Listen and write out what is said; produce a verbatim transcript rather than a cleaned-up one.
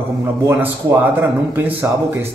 Come una buona squadra, non pensavo che.